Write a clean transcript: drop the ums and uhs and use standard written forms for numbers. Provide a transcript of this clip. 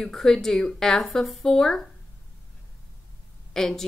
You could do f of 4 and g